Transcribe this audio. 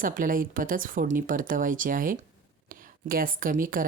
आपल्याला इतपतच फोडणी परतवायची आहे. गॅस कमी करा.